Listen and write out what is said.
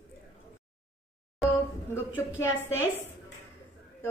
ଗୁପଚୁପ ଖିଆ ଶେଷ।